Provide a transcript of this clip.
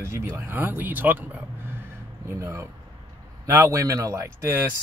You'd be like, huh? What are you talking about? You know, not women are like this.